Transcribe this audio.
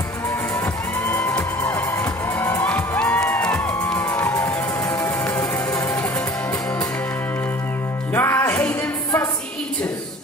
You know, I hate them fussy eaters.